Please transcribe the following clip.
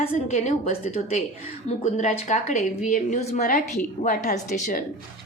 संख्येने उपस्थित होते. Mukundraj Kakade, VM news Marathi, Wathar station.